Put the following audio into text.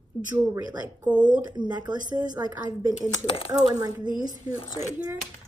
Jewelry, like gold necklaces, like I've been into it. Oh, and like these hoops right here.